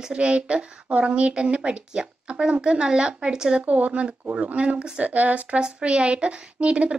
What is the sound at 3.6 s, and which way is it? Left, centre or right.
A woman's voice, right.